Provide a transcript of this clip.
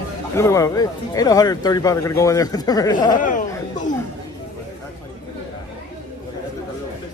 Ain't 130 pounder gonna go in there with them right now.